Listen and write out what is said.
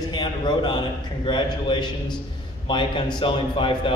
Hand wrote on it, "Congratulations, Mike, on selling 5,000."